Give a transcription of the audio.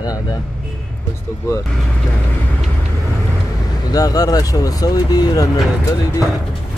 دا اوس ته ګوره، دا غر را شوه سوی دی، را نړېدلی دی.